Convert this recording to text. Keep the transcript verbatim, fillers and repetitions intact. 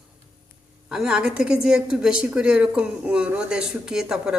আমি আগে থেকে যে একটু বেশি করে এরকম রোদে শুকিয়ে তারপর।